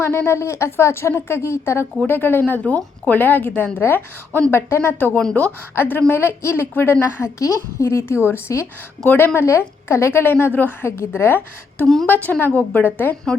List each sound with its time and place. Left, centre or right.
0.0 s a woman's voice: left; by 5.5 s centre
5.7 s a woman's voice: left